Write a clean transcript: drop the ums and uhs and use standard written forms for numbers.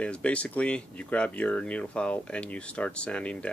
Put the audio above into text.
Is basically you grab your needle file and you start sanding down.